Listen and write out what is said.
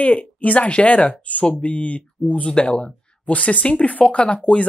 exagera sobre o uso dela. Você sempre foca na coisa.